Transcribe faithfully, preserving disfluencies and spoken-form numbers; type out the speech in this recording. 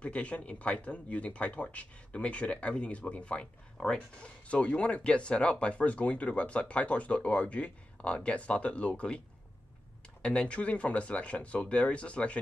Application in Python using PyTorch to make sure that everything is working fine. Alright, so you want to get set up by first going to the website pytorch dot org, uh, get started locally, and then choosing from the selection. So there is a selection.